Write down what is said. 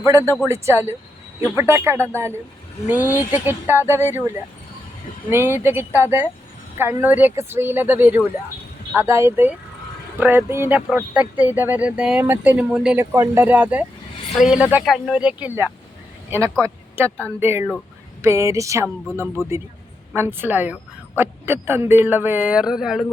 ഇവിടെ നിന്ന് കുളിച്ചാലും ഇവിടെ കിടന്നാലും നീതി കിട്ടാതെ വരൂല. നീതി കിട്ടാതെ കണ്ണൂരേക്ക് ശ്രീലത വരൂല. അതായത് പ്രതിനെ പ്രൊട്ടക്റ്റ് ചെയ്തവരെ നിയമത്തിന് മുന്നിൽ കൊണ്ടുവരാതെ ശ്രീലത കണ്ണൂരേക്കില്ല. എനക്കൊറ്റ തന്തയുള്ളൂ, പേര് ശംഭു നമ്പൂതിരി. മനസ്സിലായോ? ഒറ്റ തന്തയുള്ള വേറൊരാളും.